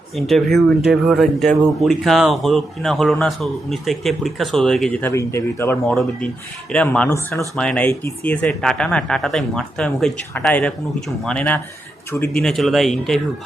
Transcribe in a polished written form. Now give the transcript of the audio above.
Interview, interview আর interview. পরীক্ষা হলো কি না হলো না, 19 তারিখ থেকে পরীক্ষা, 16 তারিখে যেতে হবে ইন্টারভিউতে। আবার মহরমের দিন। এরা মানুষ টানুষ মানে না। এই টিসিএসের টাটা না, টাটাতে মারতে হয় মুখে ঝাঁটা। এরা কোনো কিছু মানে না। ছুটির দিনে চলে দেয় ইন্টারভিউ।